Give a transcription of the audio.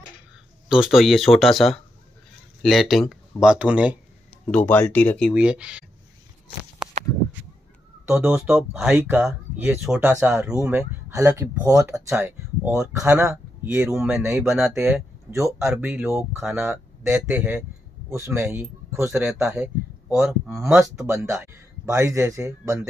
दोस्तों ये छोटा सा लेटरिन बाथरूम है, 2 बाल्टी रखी हुई है। तो दोस्तों भाई का ये छोटा सा रूम है, हालांकि बहुत अच्छा है। और खाना ये रूम में नहीं बनाते हैं, जो अरबी लोग खाना देते हैं उसमें ही खुश रहता है और मस्त बंदा है। भाई जैसे बंदे।